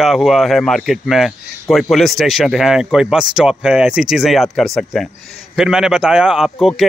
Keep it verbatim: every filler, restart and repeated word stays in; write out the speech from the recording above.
हुआ है मार्केट में, कोई पुलिस स्टेशन है, कोई बस स्टॉप है, ऐसी चीज़ें याद कर सकते हैं। फिर मैंने बताया आपको कि।